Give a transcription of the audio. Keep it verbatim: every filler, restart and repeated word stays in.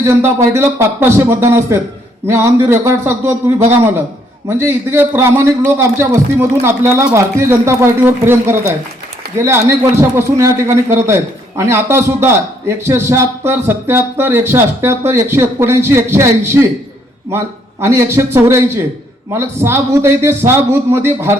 जनता पार्टीला पाच पाचशे मतदान असतात. Me on the record सांगतो, तुम्ही बघा मला. म्हणजे इतके प्रामाणिक लोक आमच्या वस्तीमधून आपल्याला भारतीय जनता पार्टीवर प्रेम करत आहेत, गेल्या अनेक वर्षापासून या ठिकाणी करत आहेत. आणि आता सुद्धा एकशे शहात्तर, सत्याहत्तर, एकशे अठ्ठ्याहत्तर, एकशे एकोणऐंशी, एकशे ऐंशी मा आणि एकशे चौऱ्याऐंशी, मला सहा बूथ आहे. ते सहा बूथमध्ये भारतीय.